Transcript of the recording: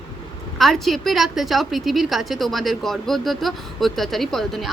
আর চেপে রাখতে চাও পৃথিবীর কাছে তোমাদের গর্বোদ্ধত অত্যাচারী পদধ্বনি।